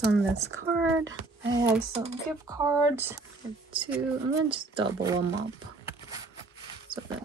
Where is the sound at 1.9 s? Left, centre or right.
Right.